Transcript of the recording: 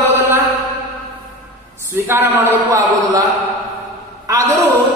ಆಗೋದಿಲ್ಲ, ಸ್ವೀಕಾರ ಮಾಡೋದಕ್ಕೂ ಆಗೋದಿಲ್ಲ. ಆದರೂ.